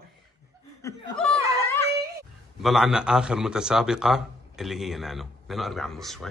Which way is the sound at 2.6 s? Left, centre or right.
Centre.